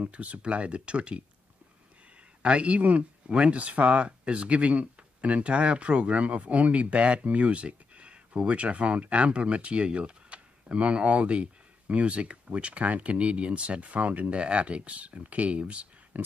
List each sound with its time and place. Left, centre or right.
0.1 s speech: right
2.4 s speech: right
3.3 s speech: right
3.5 s speech: right
14.3 s speech: right
16.1 s speech: right